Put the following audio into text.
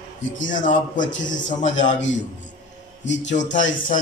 यकीनन आपको अच्छे से समझ आ गई होगी। ये चौथा हिस्सा।